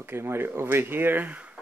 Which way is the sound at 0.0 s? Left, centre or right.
Right.